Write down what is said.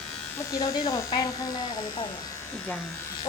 เมื่อกี้เราได้ลงแป้งข้างหน้ากันหรือเปล่าเนี่ย ยัง